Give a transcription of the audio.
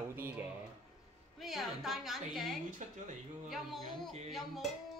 好啲嘅。你又戴眼鏡，會出咗嚟㗎喎。又冇。